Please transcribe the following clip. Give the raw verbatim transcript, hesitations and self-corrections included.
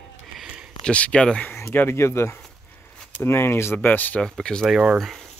Just gotta gotta give the the nannies the best stuff because they are.